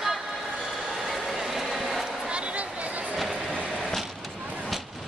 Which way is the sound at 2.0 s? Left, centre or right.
Right.